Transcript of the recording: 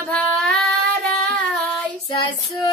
भराई। ससुर।